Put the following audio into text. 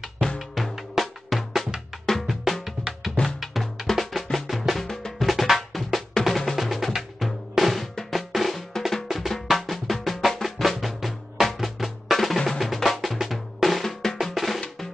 (no speech)